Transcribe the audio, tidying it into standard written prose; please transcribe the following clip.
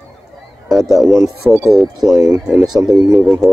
at that one focal plane, and if something's moving